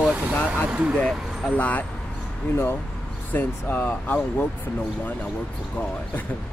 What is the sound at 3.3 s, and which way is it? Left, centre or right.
Speech, left.